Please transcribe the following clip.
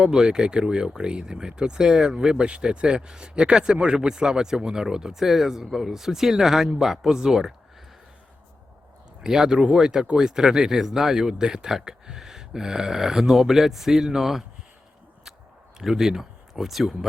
Яке керує Україною, то це, вибачте, це яка це може бути слава цьому народу? Це суцільна ганьба, позор. Я другої такої страны не знаю, де так гноблять сильно людину, овцю.